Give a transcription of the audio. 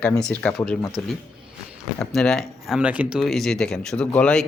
কামিজের কাপড়ের মতনই। আমরা কিন্তু এই যে দেখেন শুধু গলায়।